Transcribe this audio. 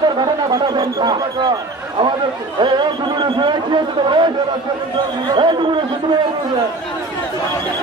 ঘটনা ঘটাবেন না। আমাদের। এই।